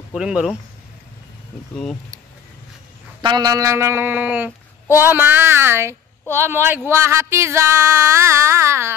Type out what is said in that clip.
কৰিম বাৰু এইটো। Tongue tongue tongue tongue tongue. অ মাই, অ মই গুৱাহাটী যাম।